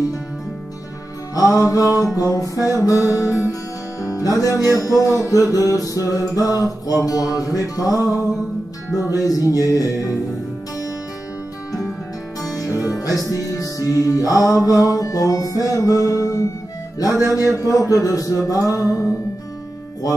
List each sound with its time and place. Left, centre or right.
1.3 s music: left
9.1 s music: left
12.4 s music: left
17.6 s music: left